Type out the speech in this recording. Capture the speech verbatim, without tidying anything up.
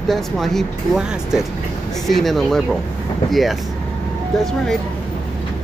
That's why he blasted C N N and liberal. Yes, that's right.